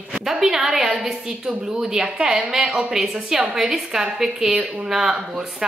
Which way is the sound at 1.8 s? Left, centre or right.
Centre.